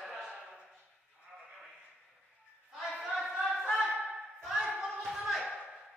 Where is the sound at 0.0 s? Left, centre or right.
Centre.